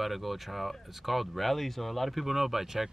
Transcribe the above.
About to go try out. It's called Rally's, or a lot of people know it by Checkers.